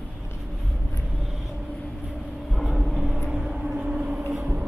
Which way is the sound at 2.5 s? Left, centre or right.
Centre.